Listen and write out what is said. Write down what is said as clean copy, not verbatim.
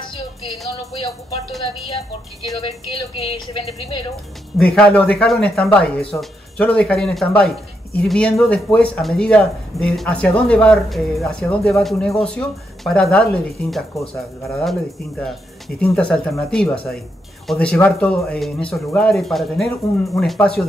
Que no los voy a ocupar todavía porque quiero ver qué es lo que se vende primero. Déjalo en stand-by, eso. Yo lo dejaría en stand-by. Ir viendo después a medida de hacia dónde va tu negocio para darle distintas cosas, para darle distintas alternativas ahí. O de llevar todo en esos lugares para tener un espacio.